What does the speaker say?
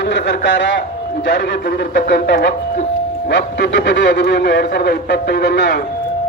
ಕೇಂದ್ರ ಸರ್ಕಾರ ಜಾರಿಗೆ ತಂದಿರತಕ್ಕಂಥ ವಕ್ಫ್ ತಿದ್ದುಪಡಿ ಅಧಿನಿಯಮ 2025ನ್ನ.